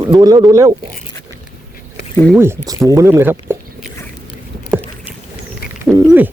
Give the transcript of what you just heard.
โดนแล้วโดนแล้ว อุ้ยฝูงเริ่มเลยครับ อุ้ย